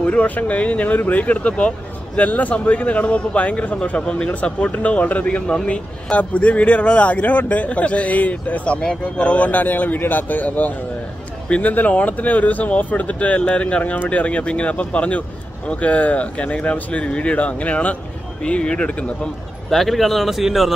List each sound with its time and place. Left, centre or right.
0.0 s a man's voice: left
19.7 s speech: centre